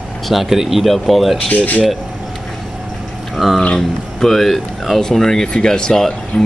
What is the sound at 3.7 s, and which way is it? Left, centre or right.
Speech, centre.